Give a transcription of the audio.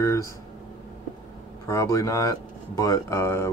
Probably not, but